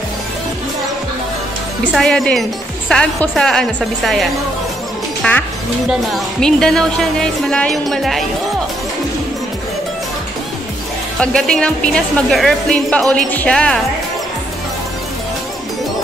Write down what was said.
Bisaya din. Saan po sa ano, sa Bisaya? Ha? Mindanao. Mindanao siya, guys. Malayong malayo. Pagdating ng Pinas, mag-airplane pa ulit siya.